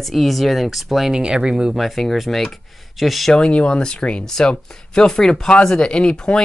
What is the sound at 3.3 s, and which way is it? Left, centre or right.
Speech, centre.